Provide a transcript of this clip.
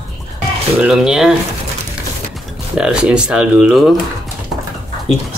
Sebelumnya kita harus install dulu.